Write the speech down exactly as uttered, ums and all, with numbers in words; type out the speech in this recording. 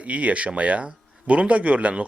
iyi yaşamaya, burunda görülen.